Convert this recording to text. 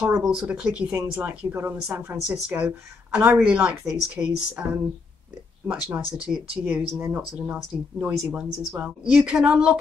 Horrible sort of clicky things like you got on the San Francisco. And I really like these keys. Much nicer to use, and they're not sort of nasty, noisy ones as well. You can unlock